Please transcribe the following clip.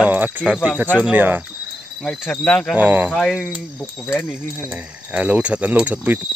A tha tih kha chuan nia. Ngaih that nan kan han khai buk ve a nih hi hei. A lo that an lo that pui.